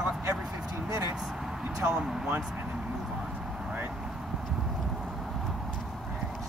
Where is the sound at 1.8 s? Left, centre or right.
Right.